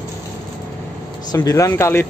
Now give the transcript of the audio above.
9 kali.